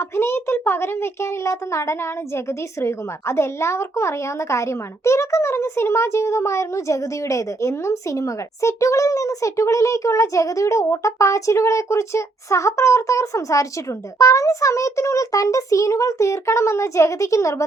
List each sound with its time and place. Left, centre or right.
0.0 s a child's voice: left